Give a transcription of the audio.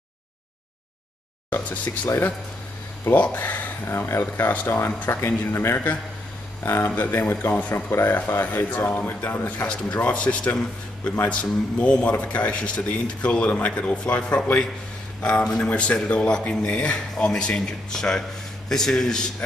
It's a 6 litre block out of the cast iron truck engine in America that then we've gone through and put AFR heads on. We've done the custom drive system. We've made some more modifications to the intercooler to make it all flow properly. And then we've set it all up in there on this engine. So this is